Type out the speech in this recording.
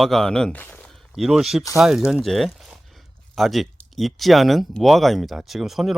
무화과는 1월 14일 현재 아직 익지 않은 무화과입니다. 지금 손으로.